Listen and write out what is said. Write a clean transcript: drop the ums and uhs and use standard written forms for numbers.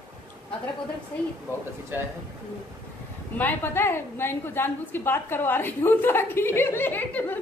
अदरक उदरक सही है, बहुत अच्छी चाय है। मैं पता है मैं इनको जानबूझ के बात करवा रही हूँ ताकि ये लेट।